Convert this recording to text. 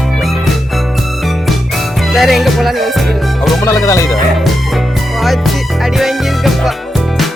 வேற எங்க போலான்னு யோசிக்கிறோம். அவர் ரொம்ப நாளுக்கு தான் இது. வாட்சி அடி வாங்கியிருக்கப்பா.